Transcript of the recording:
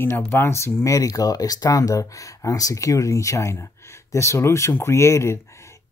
In advancing medical standards and security in China. The solution created